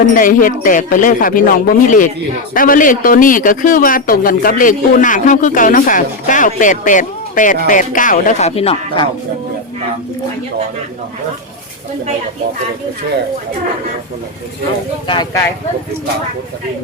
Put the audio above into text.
พิ่นได้เฮ็ดแตกไปเลยค่ะ พี่น้องบ่มีเลขแต่ว่าเลขตัวนี้ก็คือว่าตรงกันกับเลขปูนาคเฮาคือเก่าเนาะค่ะ 988889เด้อค่ะ พี่น้องค่ะ 988ตามที่จอเด้อพี่น้องเด้อ เป็นไงกับปอกดไลค์กดแชร์ครับกดไลค์กดแชร์ กายกาย กดติดตามกดกระดิ่ง